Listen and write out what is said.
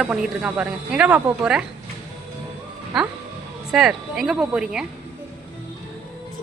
பண்ணிக்கிட்டு இருக்கான் பாருங்க. எங்கேப்பா போக போகிற? ஆ சார், எங்கே போக போகிறீங்க?